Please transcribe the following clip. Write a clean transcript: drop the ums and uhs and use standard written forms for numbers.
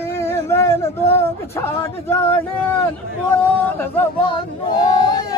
میں دو چھاٹ جانے بول زبانوں۔